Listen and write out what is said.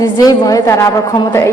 যেই ভয়ে তারা আবার ক্ষমতা।